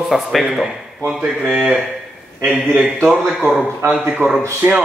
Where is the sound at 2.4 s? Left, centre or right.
Right.